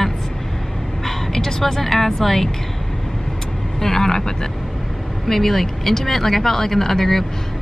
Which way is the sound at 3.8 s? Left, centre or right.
Centre.